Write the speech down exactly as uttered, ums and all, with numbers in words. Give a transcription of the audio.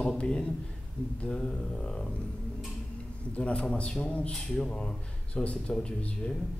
Européenne de, de l'information sur, sur le secteur audiovisuel.